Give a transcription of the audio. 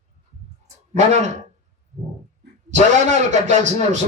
మనం చలానాలు కట్టాల్సిన అవసరం.